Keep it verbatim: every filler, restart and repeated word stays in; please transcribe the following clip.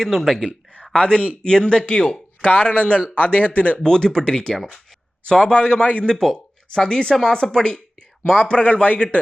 ന്നുണ്ടെങ്കിൽ അതിൽ എന്തൊക്കെയോ കാരണങ്ങൾ അദ്ദേഹത്തിന് ബോധ്യപ്പെട്ടിരിക്കുകയാണ്. സ്വാഭാവികമായി ഇന്നിപ്പോൾ സതീശ മാസപ്പടി മാപ്രകൾ വൈകിട്ട്.